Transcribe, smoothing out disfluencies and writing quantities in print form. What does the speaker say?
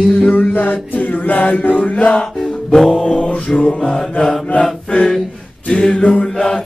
Tiloula, tiloula, loula, bonjour madame la fée. Tiloula,